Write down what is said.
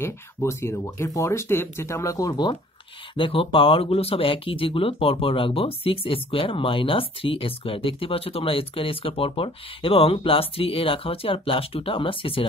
বসিয়ে দেবো। এর পরের স্টেপ যেটা আমরা করব, দেখো পাওয়ারগুলো সব একই, যেগুলো পরপর রাখবো, 6 square minus 3 square, দেখতে পাচ্ছ তোমরা স্কোয়ার স্কোয়ার পরপর, এবং প্লাস 3 এ রাখা হচ্ছে আর প্লাস 2টা আমরা শেষে।